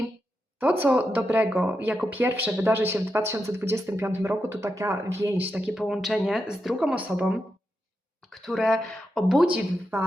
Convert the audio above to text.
To, co dobrego jako pierwsze wydarzy się w 2025 roku, to taka więź, takie połączenie z drugą osobą, które obudzi w